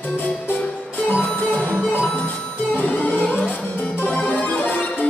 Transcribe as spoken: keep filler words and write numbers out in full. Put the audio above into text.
(no speech)